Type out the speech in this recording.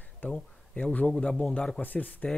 Então é o jogo da Bondar com a Cirstea.